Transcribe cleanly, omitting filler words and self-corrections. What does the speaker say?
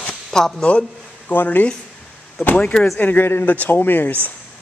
Pop in the hood, go underneath. The blinker is integrated into the tow mirrors.